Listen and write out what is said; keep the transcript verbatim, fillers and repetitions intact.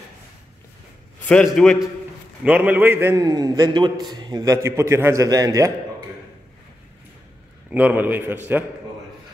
First do it normal way, then then do it that you put your hands at the end, yeah? Okay. Normal way first, yeah? Alright.